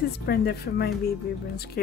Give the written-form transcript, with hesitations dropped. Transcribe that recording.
This is Brenda from My Bead Ribbons.